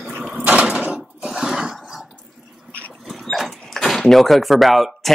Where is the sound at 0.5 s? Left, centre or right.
Right.